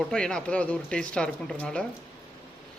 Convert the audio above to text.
போட்டோம். ஏன்னா அப்போ தான் அது ஒரு டேஸ்ட்டாக இருக்குன்றனால.